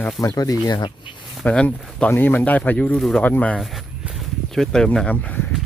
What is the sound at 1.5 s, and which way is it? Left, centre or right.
Speech, left.